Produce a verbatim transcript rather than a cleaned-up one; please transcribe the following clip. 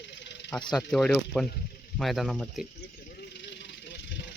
आज सातेवाडी ओपन मैदानामध्ये.